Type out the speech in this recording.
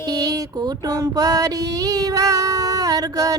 કુટુંબ પરિવાર.